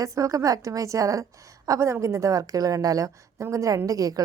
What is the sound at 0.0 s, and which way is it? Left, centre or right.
A woman's voice, right.